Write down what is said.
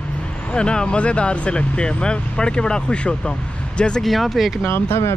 है ना, मज़ेदार से लगते हैं, मैं पढ़ के बड़ा खुश होता हूँ। जैसे कि यहाँ पे एक नाम था, मैं।